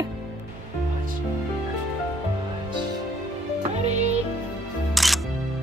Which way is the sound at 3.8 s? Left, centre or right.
Right.